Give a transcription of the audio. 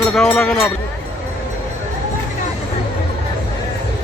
जावं लागेल आपल्याला.